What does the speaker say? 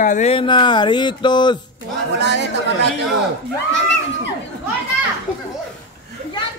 Cadena, aritos.